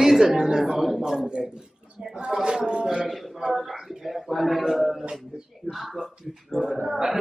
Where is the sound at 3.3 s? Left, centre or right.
Centre.